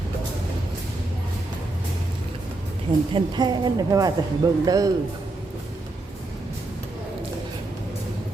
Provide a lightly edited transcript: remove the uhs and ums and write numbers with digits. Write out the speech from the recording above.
แทนแทนแทน แพรวาจะให้เบิ่งเด้อ